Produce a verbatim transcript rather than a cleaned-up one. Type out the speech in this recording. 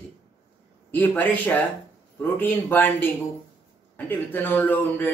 ఈ పరీక్ష protein bonding అంటే విత్తనంలో ఉండే.